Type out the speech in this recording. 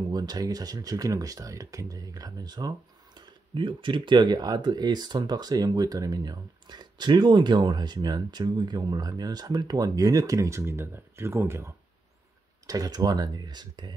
건 자기 자신을 즐기는 것이다. 이렇게 이제 얘기를 하면서 뉴욕 주립대학의 아드 에이 스톤 박사의 연구에 따르면요. 즐거운 경험을 하면 3일 동안 면역 기능이 증진된다. 즐거운 경험. 자기가 좋아하는 일을 했을 때.